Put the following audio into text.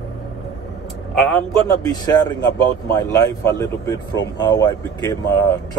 I'm gonna be sharing about my life a little bit, from how I became a